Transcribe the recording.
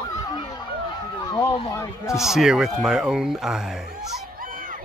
Oh my God. To see it with my own eyes.